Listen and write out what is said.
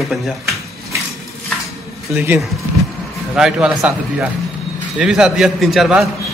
पंजा, लेकिन राइट वाला साथ दिया, ये भी साथ दिया 3-4 बार।